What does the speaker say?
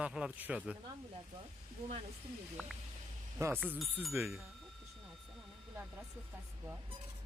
Narxlar tushadi. Nima bular bor? Bu mani ustimdagi. Ha, siz ustingizdagi. Ha, xuddi shu narsa. Mana bularni расцветка si bor.